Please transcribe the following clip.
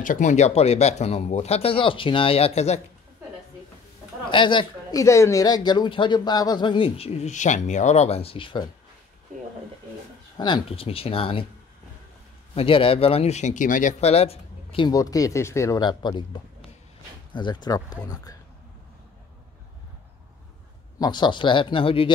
Csak mondja a Pali, betonon volt. Hát ez azt csinálják ezek. Ezek ide jönni reggel úgy, hogy az meg nincs semmi, a Ravens is fönn. Hát nem tudsz mit csinálni. Na gyere ebben, anyus, én kimegyek veled. Kim volt 2,5 órát palikba. Ezek trappolnak. Max azt lehetne, hogy ugye.